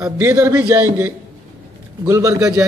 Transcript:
बीदर भी जाएंगे, गुलबर्गा जाएंगे।